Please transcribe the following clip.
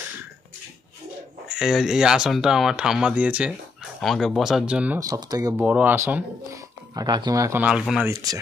এই আসনটা আমার ঠাম্মা দিয়েছে আমাকে বসার জন্য, সব থেকে বড় আসন। আর কাকিমা এখন আলপনা দিচ্ছে।